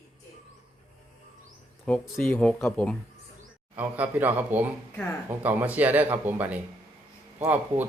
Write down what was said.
646ครับผม เอาครับพี่น้องครับผม ค่ะ ของเก่ามาเชียร์ได้อครับผมบัดนี้ พ่อพู